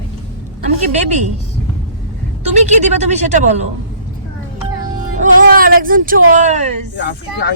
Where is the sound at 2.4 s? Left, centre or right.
Centre.